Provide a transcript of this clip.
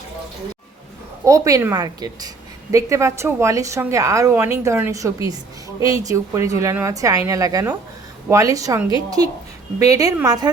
Open market. দেখতে পাচ্ছ ওয়ালের সঙ্গে আরও অনেক ধরনের শোপিস, এই যে উপরে ঝোলানো আছে, আয়না লাগানো। ওয়ালের সঙ্গে ঠিক বেডের মাথার।